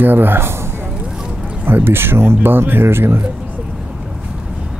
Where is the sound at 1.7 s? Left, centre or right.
Right.